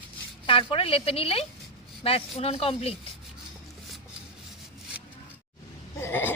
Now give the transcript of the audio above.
তারপরে লেপে নিলেই ব্যাস উনুন কমপ্লিট।